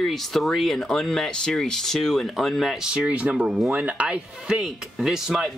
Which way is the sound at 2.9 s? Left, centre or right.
Centre.